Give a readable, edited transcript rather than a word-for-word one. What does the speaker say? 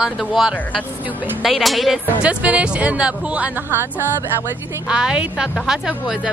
On the water. That's stupid. Later, haters. Just finished in the pool and the hot tub. What did you think? I thought the hot tub was